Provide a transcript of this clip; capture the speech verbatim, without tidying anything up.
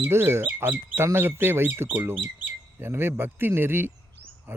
வந்து தன்னகத்தே வைத்து கொள்ளும். எனவே பக்தி நெறி.